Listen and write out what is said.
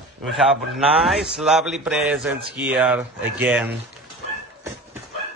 We have nice, lovely presents here again.